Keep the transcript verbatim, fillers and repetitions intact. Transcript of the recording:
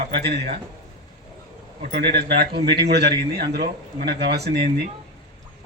ప్రతినిధిగా twenty days back meeting కూడా జరిగింది. అందులో మనకు కావాల్సింది ఏంది?